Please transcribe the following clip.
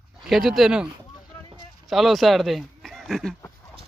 کھچ اتے نوں۔ چلو سائیڈ تے۔